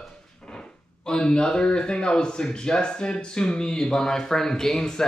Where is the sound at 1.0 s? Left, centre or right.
Centre.